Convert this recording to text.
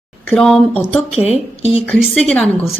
그럼 어떻게 이 글쓰기라는 것을